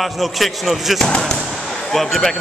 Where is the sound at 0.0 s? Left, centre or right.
Centre.